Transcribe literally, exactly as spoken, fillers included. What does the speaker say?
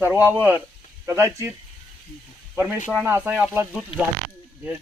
सर्वावर कदाचित परमेश्वरानं असा आपला दूत झा.